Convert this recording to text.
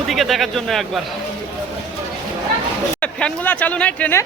দিকে দেখার জন্য একবার। ফ্যানগুলা চালু নাই ট্রেনে।